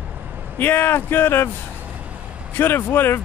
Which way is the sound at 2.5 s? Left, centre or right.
Left.